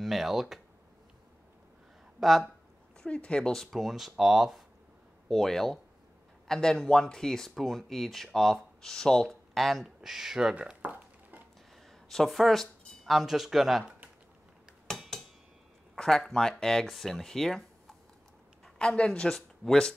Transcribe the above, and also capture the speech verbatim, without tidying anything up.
Milk, about three tablespoons of oil, and then one teaspoon each of salt and sugar. So first, I'm just gonna crack my eggs in here and then just whisk.